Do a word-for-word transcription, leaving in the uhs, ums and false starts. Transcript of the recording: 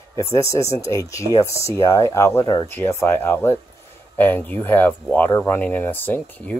If this isn't a G F C I outlet or a G F I outlet, and you have water running in a sink, you